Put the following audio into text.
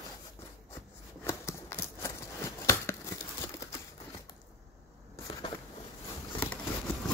(no speech)